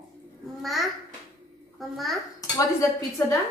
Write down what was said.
Mama. Mama. What is that pizza, Dan?